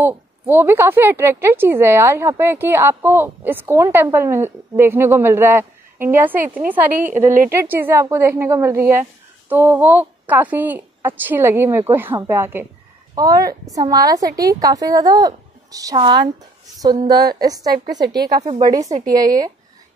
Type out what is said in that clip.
वो भी काफ़ी अट्रैक्टिव चीज़ है यार यहाँ पे कि आपको इस्कॉन टेम्पल देखने को मिल रहा है, इंडिया से इतनी सारी रिलेटेड चीज़ें आपको देखने को मिल रही है, तो वो काफ़ी अच्छी लगी मेरे को यहाँ पे आके। और समारा सिटी काफ़ी ज़्यादा शांत, सुंदर इस टाइप की सिटी है, काफ़ी बड़ी सिटी है ये।